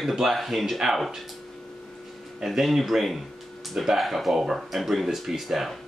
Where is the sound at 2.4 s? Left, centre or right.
Centre.